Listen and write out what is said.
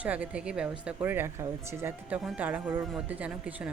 আগে থেকে ব্যবস্থা করে রাখা হচ্ছে, যাতে তখন তাড়াহুড়োর মধ্যে যেন কিছু না।